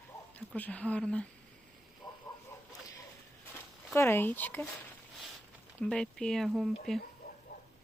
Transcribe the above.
Також гарна. Кореїчки. Бепі, гумпі.